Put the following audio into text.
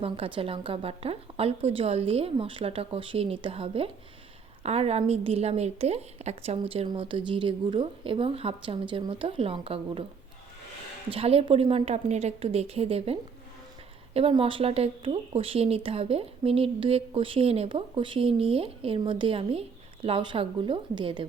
এবং কাঁচা লঙ্কা বাটা। অল্প জল দিয়ে মশলাটা কষিয়ে নিতে হবে। আর আমি দিলাম এতে 1 চামচের মতো জিরে গুঁড়ো এবং হাফ চামচের মতো লঙ্কা গুঁড়ো। ঝালের পরিমাণটা আপনারা একটু দেখে দেবেন। এবার মশলাটা একটু কষিয়ে নিতে হবে। মিনিট দুয়েক কষিয়ে নেব। কষিয়ে নিয়ে এর মধ্যে আমি লাউ শাকগুলো দিয়ে দেব।